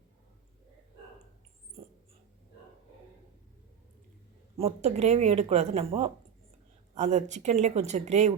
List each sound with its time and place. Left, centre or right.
4.5 s speech: right